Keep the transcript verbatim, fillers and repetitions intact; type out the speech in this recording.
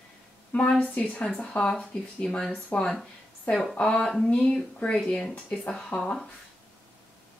Minus two times a half gives you minus one. So our new gradient is a half.